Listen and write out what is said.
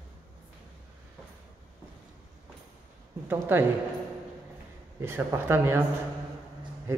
Então tá aí esse apartamento.